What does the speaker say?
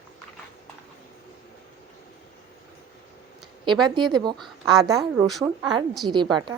এবার দিয়ে দেব আদা, রসুন আর জিরে বাটা।